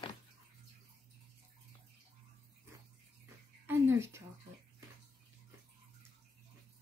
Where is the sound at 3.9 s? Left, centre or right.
Centre.